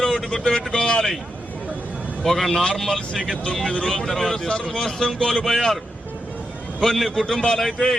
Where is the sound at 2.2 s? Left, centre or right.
Centre.